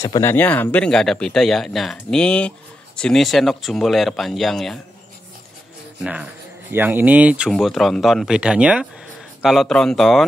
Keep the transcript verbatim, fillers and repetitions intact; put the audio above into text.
Sebenarnya hampir nggak ada beda ya. Nah, ini jenis sendok jumbo leher panjang ya. Nah, yang ini jumbo tronton. Bedanya kalau tronton